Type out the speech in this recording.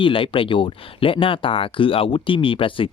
ที่ไร้ประโยชน์ และหน้าตาคืออาวุธที่มีประสิท